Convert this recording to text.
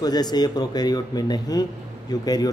वजह से ये प्रोकैरियोट में नहीं, यूकैरियोट।